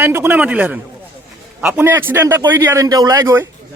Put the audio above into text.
লাইনটো কোনে মাতিলেহেঁতেন? আপুনি এক্সিডেণ্ট এটা কৰি দিয়াহেঁতেন তেতিয়া ওলাই গৈ।